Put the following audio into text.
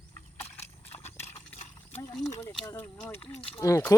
มันก็มีบ่เลยแถวเทิงน้อย ขุ